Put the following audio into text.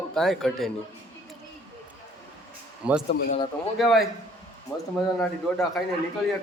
કાંઈ ઘટે નહીં. મસ્ત મજાના તો શું કહેવાય, મસ્ત મજાના ડોડા ખાઈને નીકળીએ.